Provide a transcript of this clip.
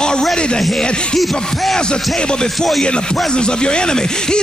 Already the head. He prepares a table before you in the presence of your enemy. He